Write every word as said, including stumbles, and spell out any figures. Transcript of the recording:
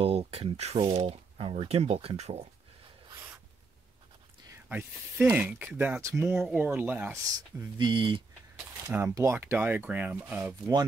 Control our gimbal control. I think that's more or less the um, block diagram of one.